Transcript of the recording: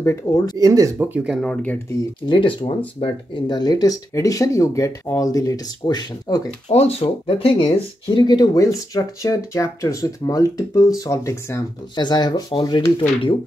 Bit old. In this book you cannot get the latest ones, but in the latest edition you get all the latest questions. Okay, also the thing is, here you get a well-structured chapters with multiple solved examples. As I have already told you,